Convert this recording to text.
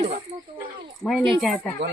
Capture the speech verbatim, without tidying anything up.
महिन्याच्या आता.